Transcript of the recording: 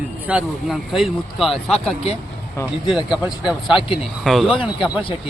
Sir, ನನ್ನ ಕೈಲಿ ಮುತ್ಕ ಸಾಕಕ್ಕೆ ಇದ್ದಿಲ್ಲ ಕೆಪಾಸಿಟಿ, ಸಾಕಿನಿ. ಇವಾಗ ನನ್ನ ಕೆಪಾಸಿಟಿ.